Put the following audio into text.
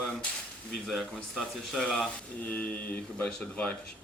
Widzę jakąś stację Shella i chyba jeszcze dwa jakieś.